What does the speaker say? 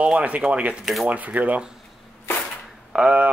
One. I think I want to get the bigger one for here though.